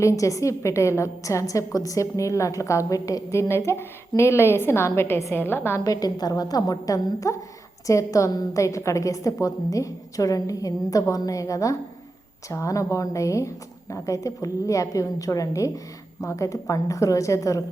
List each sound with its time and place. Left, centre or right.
0.0 s a woman's voice: left
5.8 s a woman's voice: left